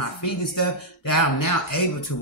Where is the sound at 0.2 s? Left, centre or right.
Left.